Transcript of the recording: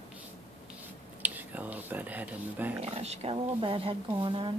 She's got a little bedhead in the back. Yeah, she got a little bedhead going on.